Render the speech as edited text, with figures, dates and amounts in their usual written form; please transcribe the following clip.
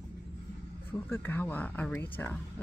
Fukagawa Arita.